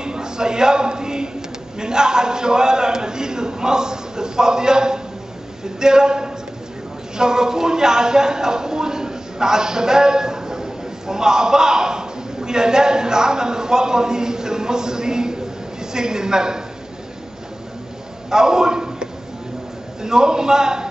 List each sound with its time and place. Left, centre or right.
0.0 s a man's voice: right
18.3 s a man's voice: right